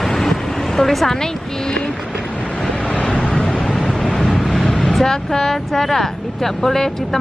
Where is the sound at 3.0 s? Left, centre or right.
Left.